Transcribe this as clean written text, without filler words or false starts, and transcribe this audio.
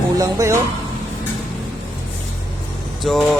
Kulang ba yun? So,